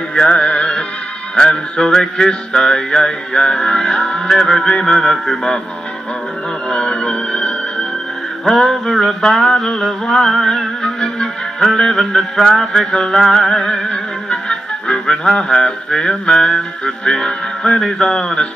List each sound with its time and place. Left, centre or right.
0.1 s music: left
1.3 s music: centre
4.3 s music: centre
6.7 s music: centre